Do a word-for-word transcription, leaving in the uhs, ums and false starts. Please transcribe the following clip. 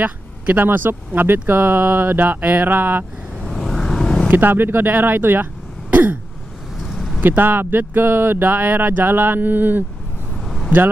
Ya, kita masuk ngupdate ke daerah, kita update ke daerah itu ya. Kita update ke daerah jalan. Jalan.